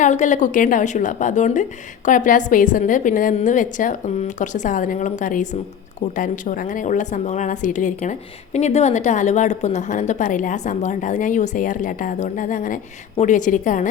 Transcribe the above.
ആൾക്കല്ലേ cook ചെയ്യേണ്ട ആവശ്യമുള്ളൂ. അപ്പോൾ അതുകൊണ്ട് കുഴപ്പമില്ല, സ്പേസ് ഉണ്ട്. പിന്നെ ഇന്ന് വെച്ച കുറച്ച് സാധനങ്ങളും കറീസും കൂട്ടാനും ചോറ് അങ്ങനെ ഉള്ള സംഭവങ്ങളാണ് ആ സീറ്റിലിരിക്കണത്. പിന്നെ ഇത് വന്നിട്ട് ആലുവ അടുപ്പെന്നോ അങ്ങനെന്തോ പറയില്ല, ആ സംഭവം ഉണ്ട്. അത് ഞാൻ യൂസ് ചെയ്യാറില്ല കേട്ടോ. അതുകൊണ്ട് അത് അങ്ങനെ മൂടി വെച്ചിരിക്കുകയാണ്.